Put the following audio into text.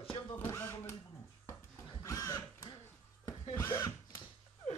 Чем-то, блядь, надо наебнуть.